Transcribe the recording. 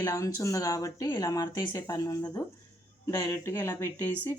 ఇలా అంచుంది కాబట్టి ఇలా మడతేసే పని ఉండదు. డైరెక్ట్గా ఇలా పెట్టేసి.